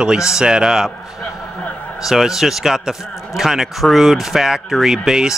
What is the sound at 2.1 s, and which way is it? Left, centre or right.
Speech, centre.